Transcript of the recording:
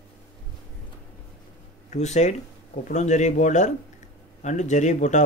Two side Kuppadam zari border and zari buta.